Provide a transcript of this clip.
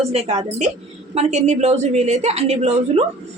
బ్లౌజులే కాదండి, మనకి ఎన్ని బ్లౌజులు వీలైతే అన్ని బ్లౌజులు.